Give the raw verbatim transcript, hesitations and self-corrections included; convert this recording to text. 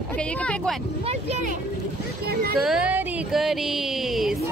Okay, you can pick one. Goody, goodies.